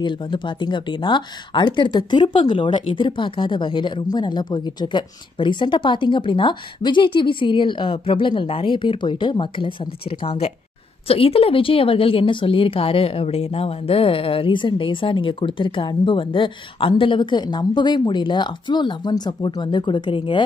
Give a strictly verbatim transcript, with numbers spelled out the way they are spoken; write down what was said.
வந்து பார்த்தீங்க அப்படின்னா அடுத்தடுத்த திருப்பங்களோட எதிர்பார்க்காத வகையில் ரொம்ப நல்லா போய்கிட்டு இருக்கு. இப்போ ரீசெண்டாக பார்த்தீங்க அப்படின்னா விஜய் டிவி சீரியல் பிரபலங்கள் நிறைய பேர் போயிட்டு மக்களை சந்திச்சிருக்காங்க. ஸோ இதில் விஜய் அவர்கள் என்ன சொல்லியிருக்காரு அப்படின்னா வந்து ரீசெண்ட் டேஸாக நீங்கள் கொடுத்துருக்க அன்பு வந்து அந்தளவுக்கு நம்பவே முடியல, அவ்வளோ love and support வந்து கொடுக்குறீங்க.